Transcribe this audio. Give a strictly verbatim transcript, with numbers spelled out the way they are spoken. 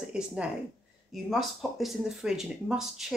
It is now. You must pop this in the fridge and it must chill.